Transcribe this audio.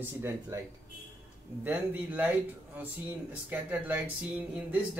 Incident light. Then the light seen, scattered light seen in this